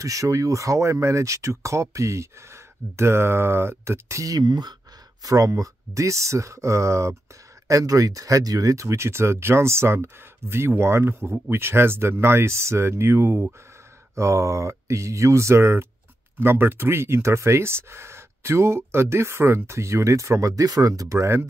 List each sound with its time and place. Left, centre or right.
0.0 s speech: right
5.2 s speech: right